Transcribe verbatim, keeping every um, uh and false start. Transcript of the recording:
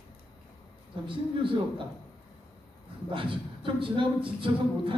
참 신비스럽다. 나 좀 지나면 지쳐서 못할.